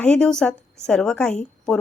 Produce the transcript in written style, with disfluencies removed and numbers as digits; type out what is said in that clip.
काही दिवसात सर्व काही.